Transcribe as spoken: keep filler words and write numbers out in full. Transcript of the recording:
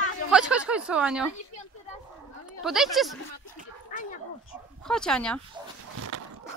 Chodź, chodź, chodź, Słaniu. Podejdźcie. Chodź, Ania.